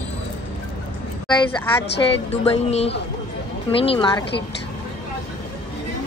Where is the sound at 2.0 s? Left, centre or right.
Centre.